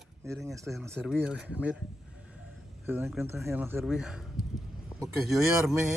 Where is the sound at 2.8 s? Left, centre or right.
Centre.